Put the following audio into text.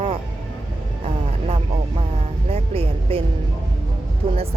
นำออกมาแลกเปลี่ยนเป็น ทุนทรัพย์